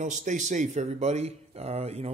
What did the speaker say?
Stay safe, everybody.